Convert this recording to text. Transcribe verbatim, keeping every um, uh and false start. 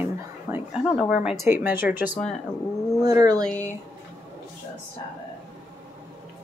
Like, I don't know where my tape measure just went. I literally just had it.